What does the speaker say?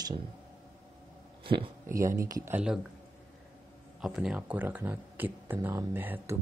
यानी कि अलग अपने आप को रखना कितना महत्व।